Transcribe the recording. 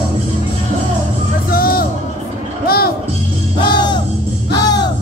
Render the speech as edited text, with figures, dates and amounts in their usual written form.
Eso. ¡Oh! ¡Oh! ¡Oh!